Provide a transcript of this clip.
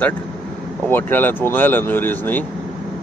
Ahol kellett volna ellenőrizni.